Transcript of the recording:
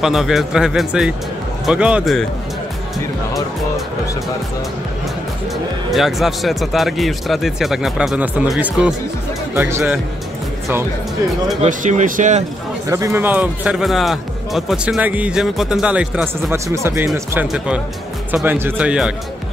Panowie, trochę więcej pogody. Firma Horpol, proszę bardzo. Jak zawsze, co targi, już tradycja tak naprawdę na stanowisku. Także co? Gościmy się, robimy małą przerwę na odpoczynek i idziemy potem dalej w trasę. Zobaczymy sobie inne sprzęty, co będzie, co i jak.